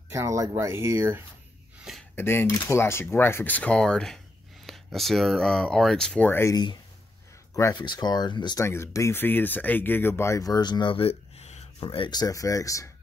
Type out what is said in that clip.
Kind of like right here. And then you pull out your graphics card. That's your RX 480 graphics card. This thing is beefy. It's an 8 gigabyte version of it from XFX.